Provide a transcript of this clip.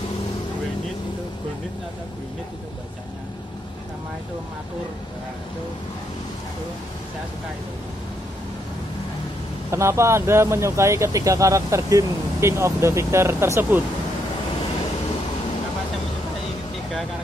Gwyneth itu, Gwyneth atau Gwyneth itu bacanya, sama itu Matur. Nah, itu saya suka itu. Kenapa Anda menyukai ketiga karakter game King of the Fighter tersebut? Kenapa saya menyukai ketiga karakter?